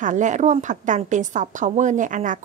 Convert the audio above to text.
และร่วมผลักดันเป็นซอฟต์พาวเวอร์ในอนาคต